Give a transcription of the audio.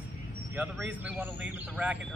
The other reason we want to lead with the racket